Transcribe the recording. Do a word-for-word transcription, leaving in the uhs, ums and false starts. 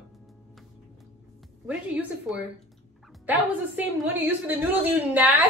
What did you use it for? That was the same one you used for the noodles, you nasty.